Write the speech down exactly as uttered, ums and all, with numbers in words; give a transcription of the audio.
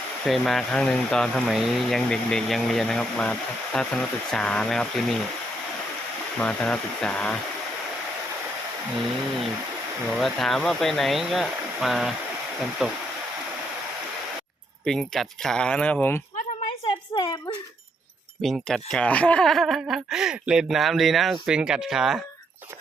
เคยมาครั้งหนึ่งตอนสมัยยังเด็กๆยังเรียนนะครับ มาทัศนศึกษานะครับที่นี่ มาทัศนศึกษา นี่บอกว่าถามว่าไปไหนก็มาน้ำตก ปิงกัดขานะครับผม ว่าทำไมแสบ ปิงกัดขา เล่นน้ำดีนะปิงกัดขา